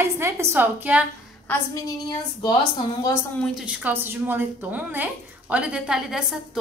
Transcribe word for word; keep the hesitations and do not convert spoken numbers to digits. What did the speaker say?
Né, pessoal, que a, as menininhas gostam, não gostam muito de calça de moletom, né? Olha o detalhe dessa